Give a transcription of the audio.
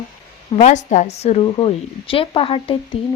वाजता सुरू होईल, जे पहाटे 3.